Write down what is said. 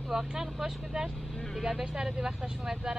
واقعا خوش گذشت. دیگه بیشتر از این وقت شما.